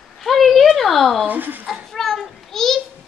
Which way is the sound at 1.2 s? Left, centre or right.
Right.